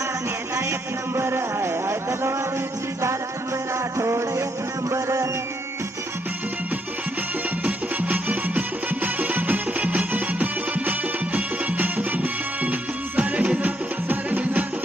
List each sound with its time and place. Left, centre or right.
0.5 s music: right
3.9 s music: right
7.6 s music: right